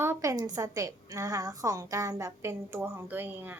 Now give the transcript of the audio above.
ก็เป็น step นะคะของการแบบเป็นตัวของตัวเองอะ